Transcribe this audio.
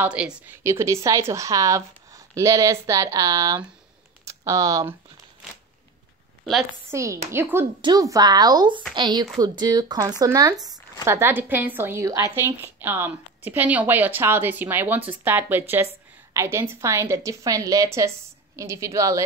Is. You could decide to have letters that are, let's see, you could do vowels and you could do consonants, but that depends on you. I think depending on where your child is, you might want to start with just identifying the different letters, individual.